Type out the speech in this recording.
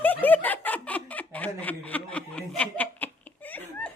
Ako nagluluto.